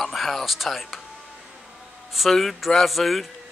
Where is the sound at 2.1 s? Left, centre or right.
Centre.